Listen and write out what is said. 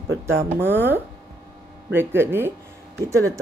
Pertama, bracket ni kita letak.